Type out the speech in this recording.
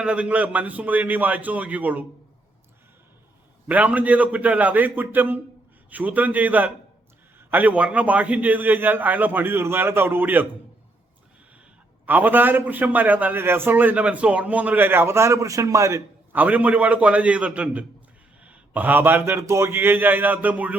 നിങ്ങൾ മനുസ്മൃതി എണ്ണി വായിച്ചു നോക്കിക്കോളൂ. ബ്രാഹ്മണൻ ചെയ്ത കുറ്റമല്ല, അതേ കുറ്റം ശൂദ്രൻ ചെയ്താൽ അല്ലെങ്കിൽ വർണ്ണബാഹ്യം ചെയ്തു കഴിഞ്ഞാൽ അയാളെ പണി തീർന്നു, അയാളെ തവിടുകൂടിയാക്കും. അവതാര പുരുഷന്മാരാ നല്ല രസമുള്ള എന്റെ മനസ്സിൽ ഓർമ്മ വന്നൊരു കാര്യം, അവതാര പുരുഷന്മാർ അവരും ഒരുപാട് കൊല ചെയ്തിട്ടുണ്ട്. മഹാഭാരതം എടുത്ത് നോക്കിക്കഴിഞ്ഞാൽ അതിനകത്ത് മുഴുവൻ.